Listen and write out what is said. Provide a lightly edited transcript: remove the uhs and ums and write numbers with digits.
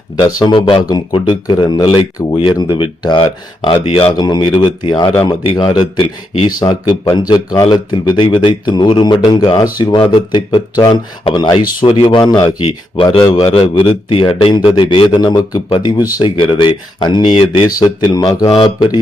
தசமபாகம் கொடுக்கிற நிலைக்கு உயர்ந்து விட்டார். ஆதியாகமம் 26ஆம் அதிகாரத்தில் ஈசாக்கு பஞ்ச காலத்தில் விதை விதைத்து 100 மடங்கு ஆசீர்வாதத்தை பெற்றான். அவன் ஐஸ்வர்யவானாகி வர வர விருத்தி அடைந்ததை வேதம் நமக்கு பதிவு செய்கிறதே. அந்நிய தேசத்தில் மகா பெரிய